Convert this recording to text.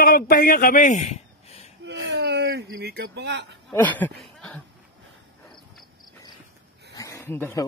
Magpahinga kami. Ay, hinikap pa nga. Dalawa.